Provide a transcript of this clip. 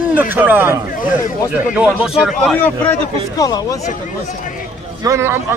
In the Quran. Yes. Go on, what's your reply? Are you afraid of a scholar? 1 second, 1 second. No, I'm